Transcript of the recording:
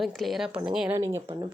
கிளியராக பண்ணுங்கள். ஏன்னா நீங்கள் பண்ண.